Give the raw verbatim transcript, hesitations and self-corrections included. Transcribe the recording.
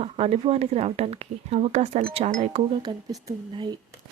అనుభవానికి రావడానికి అవకాశాలు చాలా ఎక్కువగా కనిపిస్తూ ఉన్నాయి.